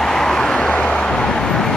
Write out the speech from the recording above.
(no speech)